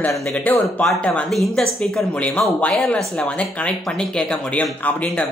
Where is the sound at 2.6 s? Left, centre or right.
Left.